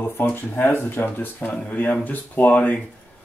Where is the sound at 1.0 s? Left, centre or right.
Left.